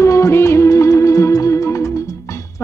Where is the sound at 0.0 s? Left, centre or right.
Left.